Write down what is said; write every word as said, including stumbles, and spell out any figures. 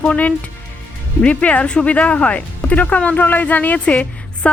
Component repair সুবিধা হয়। প্রতিরক্ষা মন্ত্রণালয় জানিয়েছে।